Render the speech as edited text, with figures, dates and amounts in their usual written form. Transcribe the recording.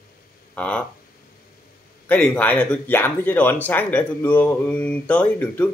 Đó. Cái điện thoại này tôi giảm cái chế độ ánh sáng để tôi đưa tới đường trước.